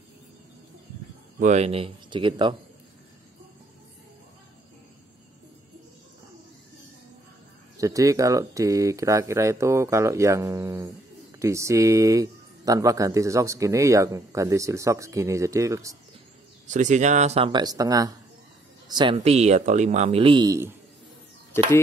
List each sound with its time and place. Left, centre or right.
1.4 s speech: right
7.7 s speech: centre
16.6 s speech: right; by 20.7 s centre